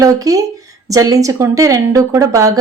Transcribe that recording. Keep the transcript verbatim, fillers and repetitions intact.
లోకి జల్లించుకుంటే రెండు కూడా బాగా.